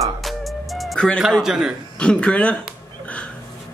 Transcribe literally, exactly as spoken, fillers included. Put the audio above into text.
Corinna. Kylie Jenner. Corinna.